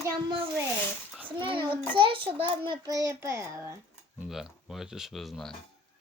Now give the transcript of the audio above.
Я малий. Семен, оце сюди ми перепили. Да, бачиш, ви знаєте.